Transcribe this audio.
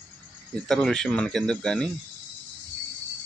ఇతరుల విషయం మనకెందుకు కానీ.